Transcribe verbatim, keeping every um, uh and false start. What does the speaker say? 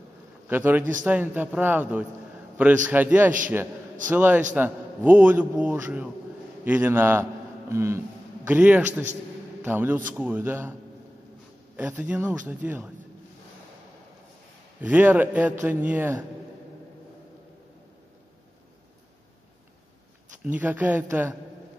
Который не станет оправдывать происходящее, ссылаясь на волю Божию или на м, грешность там, людскую, да. Это не нужно делать. Вера — это не, не какая-то